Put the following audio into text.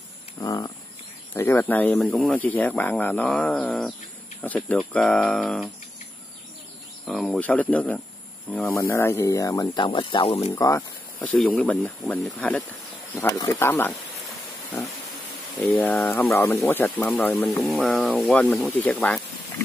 Đó. Thì cái bịch này mình cũng chia sẻ các bạn là nó xịt được 16 lít nước rồi. Nhưng mà mình ở đây thì mình trồng ít chậu rồi mình có sử dụng cái bình, mình có 2 lít, mình pha được tới 8 lần. Đó. Thì hôm rồi mình cũng có xịt mà hôm rồi mình cũng quên, mình không chia sẻ các bạn.